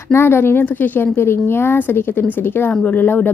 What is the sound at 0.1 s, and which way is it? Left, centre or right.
A woman's voice, left.